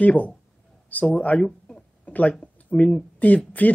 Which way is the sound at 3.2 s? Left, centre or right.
Left.